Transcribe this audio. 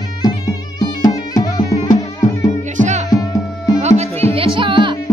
Yaşa. Babası yaşa.